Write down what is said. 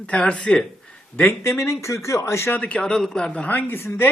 Tersi. Denkleminin kökü aşağıdaki aralıklardan hangisinde?